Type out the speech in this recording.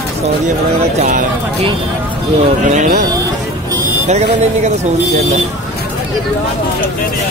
100 دیاں پہلاں کہندا چار۔ کی؟ اوہ بنانا۔ فیر کہندا نہیں نہیں، کہندا 100 دی دے لے۔